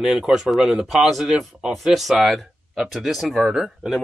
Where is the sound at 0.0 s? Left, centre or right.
Centre.